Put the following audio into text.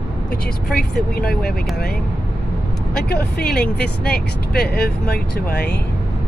Which is proof that we know where we're going. I've got a feeling this next bit of motorway